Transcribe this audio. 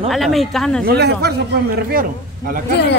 A la mexicana, No le hace fuerza, pues me refiero. A la carne.